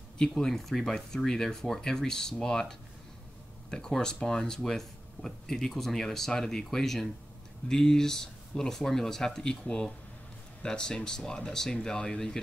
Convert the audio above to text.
equaling 3 by 3. Therefore, every slot that corresponds with what it equals on the other side of the equation, these little formulas have to equal that same slot, that same value. That you could